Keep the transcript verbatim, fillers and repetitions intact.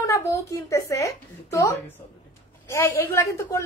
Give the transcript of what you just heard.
না বউ কিনতেছে। তো এইগুলা কিন্তু করলে।